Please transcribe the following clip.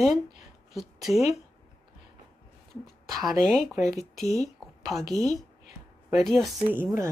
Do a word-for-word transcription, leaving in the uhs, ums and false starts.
루트 달의 gravity 곱하기 radius임을.